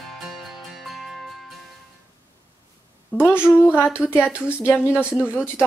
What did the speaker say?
Bonjour à toutes et à tous, bienvenue dans ce nouveau tutoriel.